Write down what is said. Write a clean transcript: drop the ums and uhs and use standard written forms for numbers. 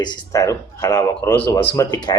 ప్రవేశిస్తారు. అలా ఒకరోజు వసుమతి.